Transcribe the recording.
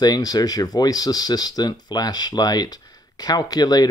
Things. There's your voice assistant, flashlight, calculator.